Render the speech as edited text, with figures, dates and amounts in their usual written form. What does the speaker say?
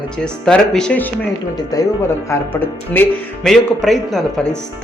చేస్తారు. విశేషమైనటువంటి దైవబలం ఏర్పడుతుంది. మీ యొక్క ప్రయత్నాలు ఫలిస్తాయి.